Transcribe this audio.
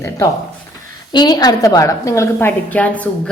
കേട്ടോ. ഇനി അടുത്ത പാഠം നിങ്ങൾക്ക് പഠിക്കാൻ സുഖം.